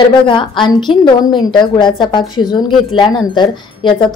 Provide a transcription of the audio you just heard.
तर बघा, आणखीन 2 मिनिटं गुळाचा पाक शिजवून घेतल्यानंतर याचा